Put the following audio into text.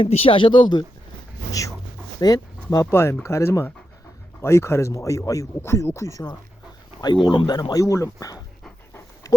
Dişi aşağıda oldu. Lan bak bakayım karizma. Ayı karizma. Ayı ayı okuy okuy şuna. Ayı oğlum benim, ayı oğlum.